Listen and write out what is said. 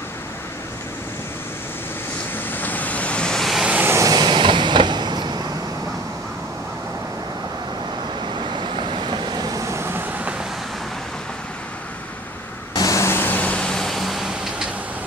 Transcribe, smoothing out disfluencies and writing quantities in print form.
(no speech)